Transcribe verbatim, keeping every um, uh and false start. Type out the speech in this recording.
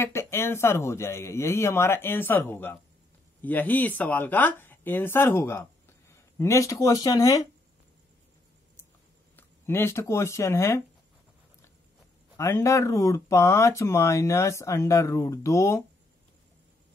Answer हो जाएगा, यही हमारा आंसर होगा, यही इस सवाल का आंसर होगा। नेक्स्ट क्वेश्चन है, नेक्स्ट क्वेश्चन है अंडर रूट पांच minus under root दो।